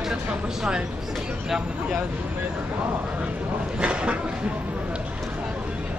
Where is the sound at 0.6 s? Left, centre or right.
Centre.